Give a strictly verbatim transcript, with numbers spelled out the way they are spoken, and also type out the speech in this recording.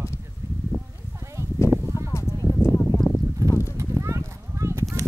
阿宝，这里更漂亮，阿宝这里更漂亮。